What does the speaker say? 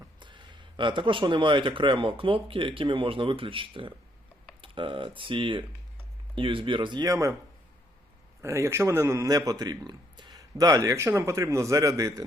Також вони мають окремо кнопки, якими можна виключити ці USB роз'єми, якщо вони не потрібні. Далі, якщо нам потрібно зарядити.